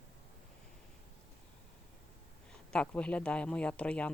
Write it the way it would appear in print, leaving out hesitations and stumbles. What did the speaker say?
Так виглядає моя троянда.